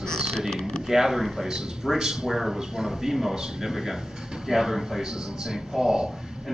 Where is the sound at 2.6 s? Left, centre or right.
Centre.